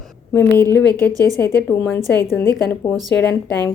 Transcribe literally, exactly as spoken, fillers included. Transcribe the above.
మేము ఇల్లు వెకేట్ చేసి అయితే టూ మంత్స్ అవుతుంది, కానీ పోస్ట్ చేయడానికి టైం.